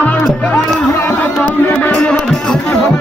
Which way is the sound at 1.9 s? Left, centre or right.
Centre.